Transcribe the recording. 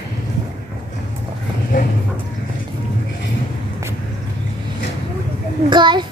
Golf.